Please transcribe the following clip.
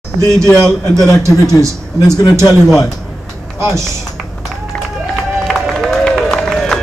The EDL and their activities, and he's going to tell you why. Ash.